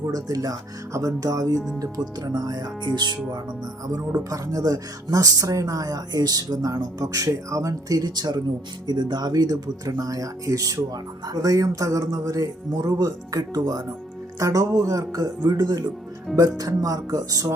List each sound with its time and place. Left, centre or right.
0.0 s speech: right
4.2 s speech: right